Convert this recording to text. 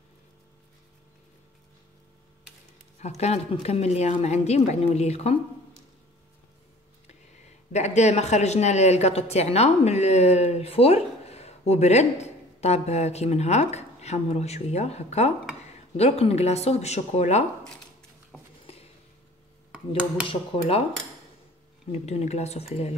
هكا. أنا دوك نكمل اللي راهم عندي ومن بعد نولي لكم. بعد ما خرجنا الكاطو تاعنا من ال four وبرد طاب كي من هاك، حمروه شوية هكا. دروك نقلاصوه بالشوكولا، ندوبو الشوكولا ونبدو نقلاصو في.